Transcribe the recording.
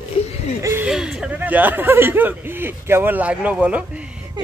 যাই হোক, কেমন লাগলো বলো?